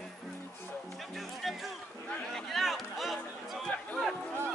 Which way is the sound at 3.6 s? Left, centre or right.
Centre.